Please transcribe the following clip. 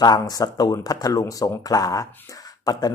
รังสตูลพัทลุงสงขลา ปัตตา